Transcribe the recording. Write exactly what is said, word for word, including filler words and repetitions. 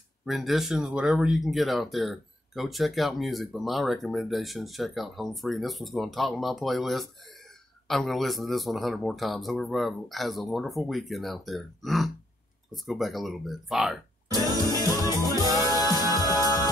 Renditions, whatever you can get out there. Go check out music. But my recommendation is check out Home Free. And this one's going to top of my playlist. I'm gonna listen to this one a hundred more times. Hope everybody has a wonderful weekend out there. Let's go back a little bit. Fire.